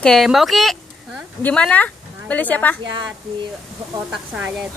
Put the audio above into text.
Oke, Mbak Oki, gimana? Pilih siapa? Ya di otak saya itu.